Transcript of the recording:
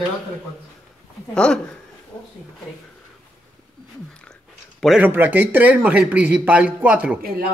¿Ah? Por eso, pero aquí hay tres más el principal, cuatro.